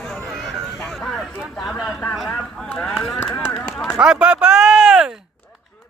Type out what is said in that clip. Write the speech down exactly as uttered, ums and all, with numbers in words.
ไปไปไป